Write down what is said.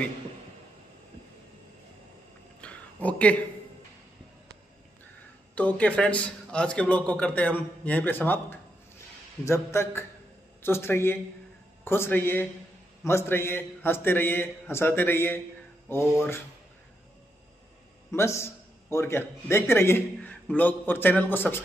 Okay तो okay friends, आज के ब्लॉग को करते हैं हम यहीं पे समाप्त। जब तक चुस्त रहिए, खुश रहिए, मस्त रहिए, हंसते रहिए, हंसाते रहिए और बस और क्या, देखते रहिए ब्लॉग और चैनल को सब्सक्राइब।